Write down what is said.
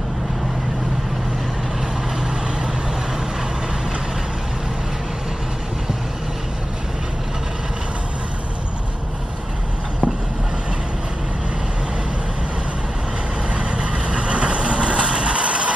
(no speech)